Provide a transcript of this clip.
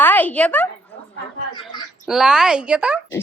લાય કે તો, લાય કે તો.